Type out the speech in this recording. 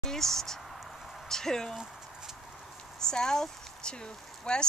East to south to west.